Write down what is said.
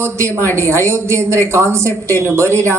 ಅಯೋಧ್ಯೆ ಮಾಡಿ. ಅಯೋಧ್ಯೆ ಅಂದರೆ ಕಾನ್ಸೆಪ್ಟ್ ಏನು? ಬರೀ.